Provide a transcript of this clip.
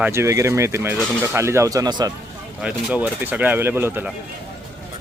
भाजी वगैरे मिळते. म्हणजे जर तुमका खाली जायचं नसत तर तुमका वरती सगळे अवेलेबल होतला.